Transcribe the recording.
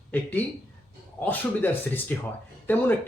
একটি অসুবিধার সৃষ্টি হয়। তেমন একটি।